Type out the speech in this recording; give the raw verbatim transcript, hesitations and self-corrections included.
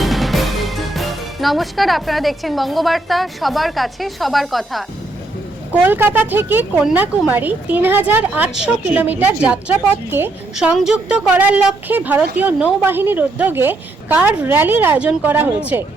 নমস্কার, আপনারা দেখছেন বঙ্গবার্তা, সবার কাছে সবার কথা। কলকাতা থেকে কন্যাকুমারী তিন হাজার আটশো কিলোমিটার যাত্রাপথকে সংযুক্ত করার লক্ষ্যে ভারতীয় নৌবাহিনীর উদ্যোগে কার র্যালির আয়োজন করা হয়েছে।